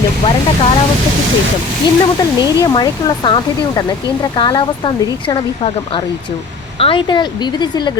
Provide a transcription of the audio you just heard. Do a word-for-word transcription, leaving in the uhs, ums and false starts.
വരണ്ട കാലാവസ്ഥയ്ക്ക് ശേഷം ഇന്നു മുതൽ നേരിയ മഴയ്ക്കുള്ള സാധ്യതയുണ്ടെന്ന് കേന്ദ്ര കാലാവസ്ഥാ നിരീക്ഷണ വിഭാഗം അറിയിച്ചു. ആയതിനാൽ വിവിധ ജില്ലകളിൽ.